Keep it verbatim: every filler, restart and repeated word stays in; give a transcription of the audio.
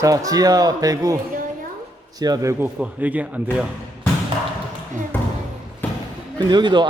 자, 지하 배구. 지하 배구 거 여기 안 돼요. 어. 근데 여기도.